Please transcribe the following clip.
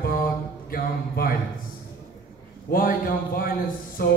About gun violence. Why gun violence so